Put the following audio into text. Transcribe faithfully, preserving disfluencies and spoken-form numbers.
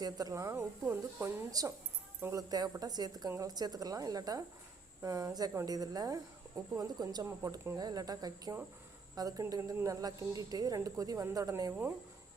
சேர்த்துடலாம். உப்பு வந்து கொஞ்சம் உங்களுக்கு தேவைப்பட்டால் சேர்த்துக்கோங்க, சேர்த்துக்கலாம். இல்லாட்டா சேர்க்க வேண்டியதில்லை. உப்பு வந்து கொஞ்சமாக போட்டுக்கோங்க, இல்லாட்டா கைக்கும். அது கிண்டு கிண்டு நல்லா கிண்டிட்டு ரெண்டு கொதி வந்த உடனேவும்.